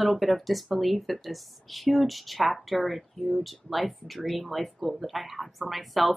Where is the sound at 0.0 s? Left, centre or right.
Centre.